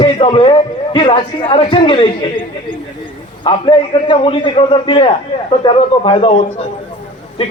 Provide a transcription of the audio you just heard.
चालू आहे ही राजकीय आरक्षण घेण्याची. आपल्या इकडच्या मुली तिकडे जर दिल्या तर त्यांना तो फायदा होत नाही.